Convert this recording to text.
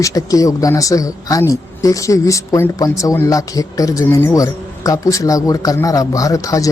टक्के योगदानासह आणि 120.55 लाख हेक्टर जमिनीवर कापूस लागवड करणारा भारत हा.